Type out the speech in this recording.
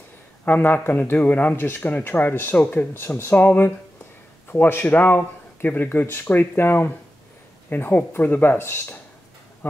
I'm not going to do it. I'm just going to try to soak it in some solvent, flush it out, give it a good scrape down, and hope for the best.